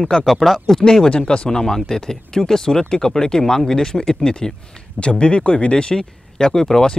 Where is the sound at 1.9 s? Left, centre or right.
Centre.